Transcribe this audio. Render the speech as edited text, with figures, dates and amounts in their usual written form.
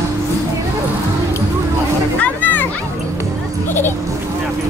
අම්මා.